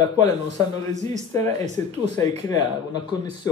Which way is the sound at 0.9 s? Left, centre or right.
Right.